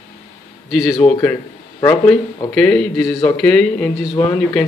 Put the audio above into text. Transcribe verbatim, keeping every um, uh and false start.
This is working properly, okay, this is okay, and this one you can